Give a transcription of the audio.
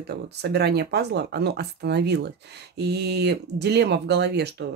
Это вот собирание пазла, оно остановилось. И дилемма в голове, что